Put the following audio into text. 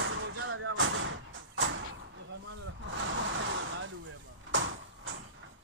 روژه ده بیا.